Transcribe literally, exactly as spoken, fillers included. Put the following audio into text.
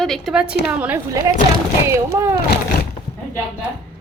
দেখতে পাচ্ছি না, মনে হয় ভুলে গেছে আনতে। ও মা।